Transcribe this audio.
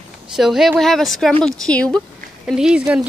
So here we have a scrambled cube, and he's going to